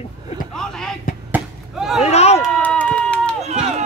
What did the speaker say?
Đi đâu?